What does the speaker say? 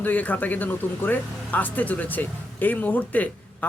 খাতা কিন্তু নতুন করে আসতে চলেছে। এই মুহূর্তে।